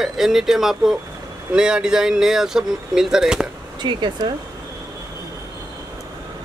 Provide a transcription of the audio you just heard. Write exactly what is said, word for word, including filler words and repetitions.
Any time आपको नया design नया सब मिलता रहेगा। ठीक है सर।